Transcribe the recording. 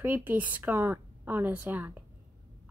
Creepy scar on his hand.